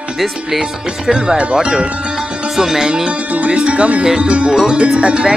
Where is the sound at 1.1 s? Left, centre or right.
Right.